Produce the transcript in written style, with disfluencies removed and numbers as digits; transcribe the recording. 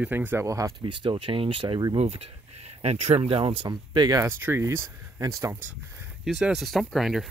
Few things that will have to be still changed. I removed and trimmed down some big ass trees and stumps. Use that as a stump grinder.